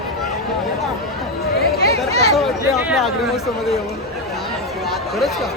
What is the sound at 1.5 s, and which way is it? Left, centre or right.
Chatter, left.